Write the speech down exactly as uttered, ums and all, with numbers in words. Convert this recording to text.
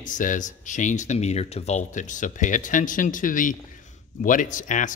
It says change the meter to voltage. So pay attention to the what it's asking.